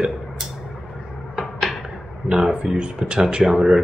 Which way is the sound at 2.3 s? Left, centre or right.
Centre.